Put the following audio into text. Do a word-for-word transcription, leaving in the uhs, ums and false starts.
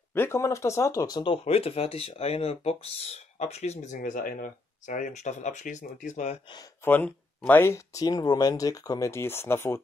Willkommen auf der Satox und auch heute werde ich eine Box abschließen, beziehungsweise eine Serienstaffel abschließen und diesmal von My Teen Romantic Comedy Snafu.